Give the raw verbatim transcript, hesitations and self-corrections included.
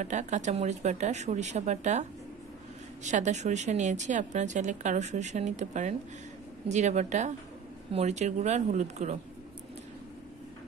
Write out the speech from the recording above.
বাটা, কাঁচামরিচ বাটা, সরিষা বাটা, সাদা সরিষা নিয়েছি, আপনারা চাইলে কালো সরিষা নিতে পারেন, জিরা বাটা, মরিচের গুঁড়ো আর হলুদ গুঁড়ো।